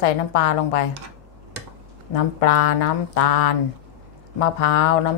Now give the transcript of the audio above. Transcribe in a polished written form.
ใส่น้ำปลาลงไป น้ำปลา น้ำตาล มะพร้าวน้ำ